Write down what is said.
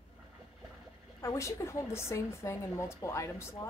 I wish you could hold the same thing in multiple item slots.